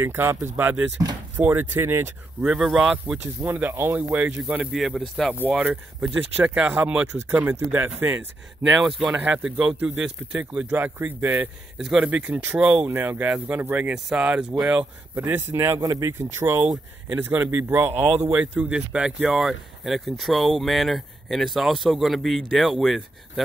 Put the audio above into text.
Encompassed by this 4 to 10 inch river rock, which is one of the only ways you're going to be able to stop water. But just check out how much was coming through that fence. Now it's going to have to go through this particular dry creek bed. It's going to be controlled now, guys. We're going to bring in sod as well, but this is now going to be controlled, and it's going to be brought all the way through this backyard in a controlled manner, and it's also going to be dealt with.